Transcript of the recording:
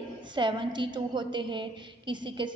72 होते हैं, किसी के।